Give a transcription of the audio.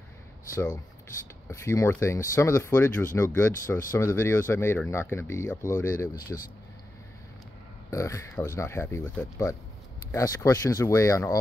So just a few more things. Some of the footage was no good, so some of the videos I made are not going to be uploaded. It was just, I was not happy with it. But ask questions away on all.